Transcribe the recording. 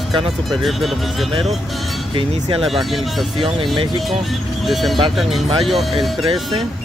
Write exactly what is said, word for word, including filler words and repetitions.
Franciscana Superior de los Misioneros, que inician la evangelización en México, desembarcan en mayo el trece.